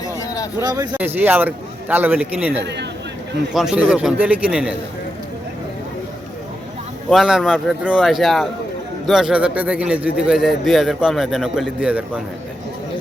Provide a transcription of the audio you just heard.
বেশি আবার কালো বেলে কিনে নিয়ে যাবে। কোন সুন্দর করে কোন। দিলে কিনে নিয়ে যাবে। ওয়ানার মাপত্র আসা 10,000 টাকা কিনে যদি কয়ে যায় 2,000 কম হয়ে দেন, করলে 2,000 কম হয়ে যায়।